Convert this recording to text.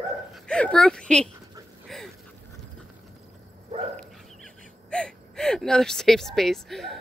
Ruby. Another safe space.